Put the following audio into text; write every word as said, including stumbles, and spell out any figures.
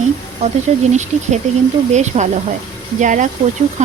অথচ জিনিসটি খেতে কিন্তু বেশ ভালো হয়। যারা কচু খান।